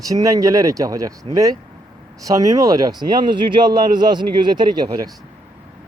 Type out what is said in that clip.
İçinden gelerek yapacaksın ve samimi olacaksın. Yalnız Yüce Allah'ın rızasını gözeterek yapacaksın.